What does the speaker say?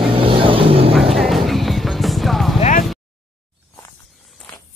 I can't even start.